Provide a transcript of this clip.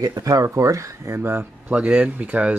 Get the power cord and plug it in because